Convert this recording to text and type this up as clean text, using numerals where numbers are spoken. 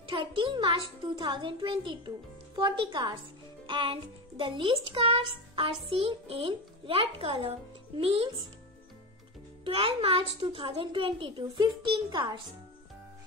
13 March 2022, 40 cars, and the least cars are seen in red color, means 12 March 2022, 15 cars.